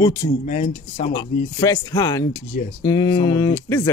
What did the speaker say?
To mend some of these first hand. Yes. This is a